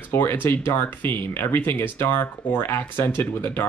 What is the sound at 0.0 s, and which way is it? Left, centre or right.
Speech, left.